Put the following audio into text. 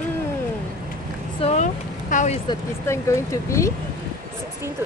So, how is the distance going to be? 16 to